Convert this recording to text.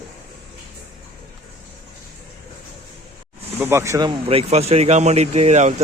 ഇപ്പോൾ ഭക്ഷണം ബ്രേക്ക്ഫാസ്റ്റ് കഴിക്കാൻ വേണ്ടിയിട്ട് രാവിലത്തെ.